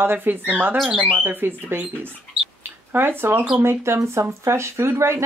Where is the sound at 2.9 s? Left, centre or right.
Right.